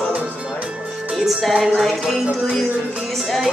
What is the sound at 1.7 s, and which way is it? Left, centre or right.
Speech, centre.